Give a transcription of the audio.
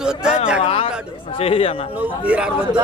చేయి అన్న.